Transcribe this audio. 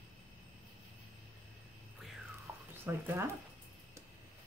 Just like that.